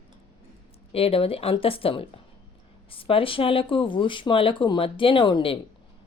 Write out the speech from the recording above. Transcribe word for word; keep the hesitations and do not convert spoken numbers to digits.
ఏడవది అంతస్థములు, స్పర్శాలకు ఊష్మాలకు మధ్యన ఉండేవి.